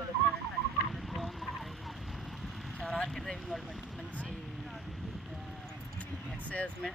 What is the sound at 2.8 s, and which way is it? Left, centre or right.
Speech, centre.